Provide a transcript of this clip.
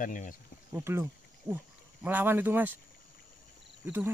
Nih, Mas. Oh, belum. Melawan itu, Mas. Itu, Mas.